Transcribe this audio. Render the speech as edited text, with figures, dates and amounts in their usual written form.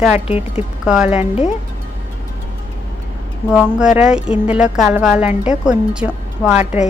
అటు ఇటు తిప్పుకోవాలండి. గోంగూర ఇందులో కలవాలంటే కొంచెం వాటర్.